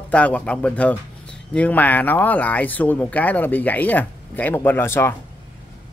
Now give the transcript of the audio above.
Tơ hoạt động bình thường, nhưng mà nó lại xui một cái đó là bị gãy nha, gãy một bên lò xo.